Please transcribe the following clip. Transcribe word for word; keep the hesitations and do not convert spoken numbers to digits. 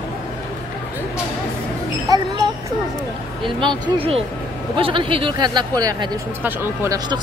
Elle ment toujours. Il ment toujours. وباش غنحيدو لك هاد la colère هادي باش ما تبقاش en colère، شنو؟